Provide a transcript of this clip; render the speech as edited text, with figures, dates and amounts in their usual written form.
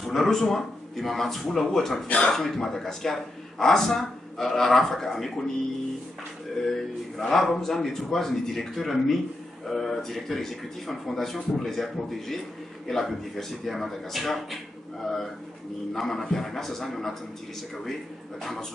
Vola reo zao dia mamatsy vola ohatra ny fondation eto Madagasikara. Asa raha afaka ameko ny raha lava moa zany ny antsoko azy, ny directeur exécutif ny Fondation pour les aires protégées et la biodiversité à Madagascar, ny namana mpiara-miasa zany ao anatin'ity resaka hoe.